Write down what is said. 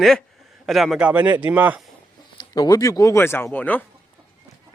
နဲ့အဲ့ဒါမကဘဲနဲ့ဒီမှာဝတ်ပြုကိုးကွယ်ဆောင်ပေါ့နော်။